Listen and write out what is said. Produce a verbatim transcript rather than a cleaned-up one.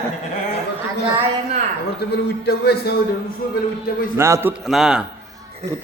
আবার তুমি বলে উঠতে বইছে, ওইটার উপরে বলে উঠতে বইছে। না, তুই না।